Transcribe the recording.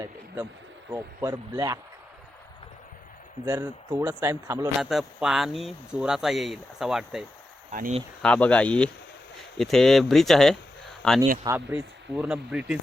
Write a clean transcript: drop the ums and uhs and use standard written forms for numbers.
एकदम proper black. जर थोडंच टाईम थांबलो ना तर पाणी जोराचा येईल असं वाटतंय. आणि हा बघा, ही इथे ब्रिज आहे आणि हा ब्रिज पूर्ण ब्रिटिश.